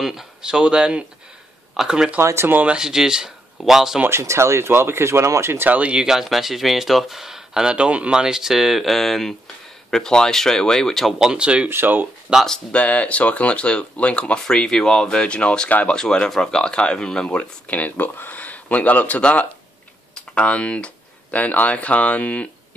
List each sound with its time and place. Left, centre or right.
0.0 s speech: centre
4.1 s speech: right
5.7 s speech: right
5.9 s speech: centre
7.7 s speech: right
8.1 s speech: centre
11.1 s speech: centre
11.7 s speech: right
12.3 s speech: centre
12.7 s speech: left
14.4 s speech: centre
17.4 s speech: left
20.3 s speech: left